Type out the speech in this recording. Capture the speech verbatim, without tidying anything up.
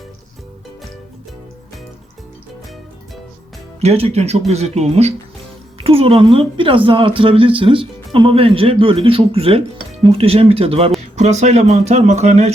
Gerçekten çok lezzetli olmuş. Tuz oranını biraz daha artırabilirsiniz. Ama bence böyle de çok güzel. Muhteşem bir tadı var. Pırasayla mantar makarnaya